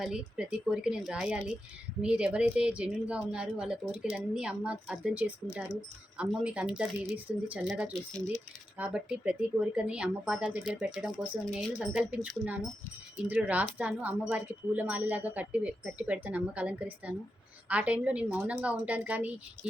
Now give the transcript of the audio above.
ప్రతి కోరిక నేను రాయాలి. మీరు ఎవరైతే జెన్యున్గా ఉన్నారో వాళ్ళ కోరికలన్నీ అమ్మ అర్థం చేసుకుంటారు. అమ్మ మీకు అంతా దీవిస్తుంది, చల్లగా చూస్తుంది. కాబట్టి ప్రతి కోరికని అమ్మ పాదాల దగ్గర పెట్టడం కోసం నేను సంకల్పించుకున్నాను. ఇందులో రాస్తాను, అమ్మవారికి పూలమాలలాగా కట్టి కట్టి పెడతాను, అమ్మకు అలంకరిస్తాను. ఆ టైంలో నేను మౌనంగా ఉంటాను. కానీ.